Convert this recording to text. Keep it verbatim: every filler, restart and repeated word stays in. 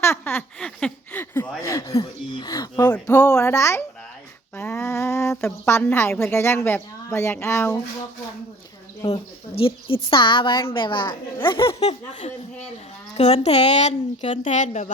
ขออยากเพิ่นบ่อี โพดโพแล้วได้ ได้ ป้าแต่ปันใหายเพิ่นก็ยังแบบบ่อยากเอา บัวควรผุนคน เออยิดอิสาบ้างแบบว่า รักเกินแทนเหรอนะ เขินแทนเขินแทนแบบ